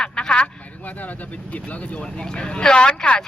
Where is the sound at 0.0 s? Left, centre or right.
Centre.